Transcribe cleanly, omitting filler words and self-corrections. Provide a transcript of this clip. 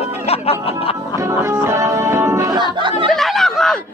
Kilala ko!